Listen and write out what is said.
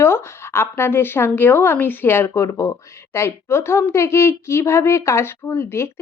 আপনাদের সঙ্গেও আমি শেয়ার করব। তাই প্রথম থেকেই কিভাবে কাশফুল দেখতে।